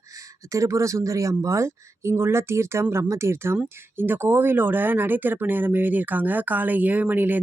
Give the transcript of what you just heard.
திரிபுர சுந்தரி அம்பாள். இங்குள்ள தீர்த்தம் பிரம்ம தீர்த்தம். இந்த கோவிலோட நடை திறப்பு நேரம் எழுதியிருக்காங்க. காலை 7 மணிலேருந்து.